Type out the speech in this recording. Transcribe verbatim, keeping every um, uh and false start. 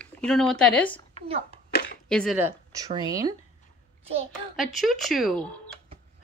You don't know what that is? No. Is it a train? Yeah. A choo-choo.